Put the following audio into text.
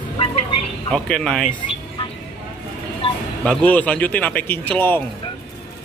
Oke, nice. Bagus, lanjutin sampai kinclong.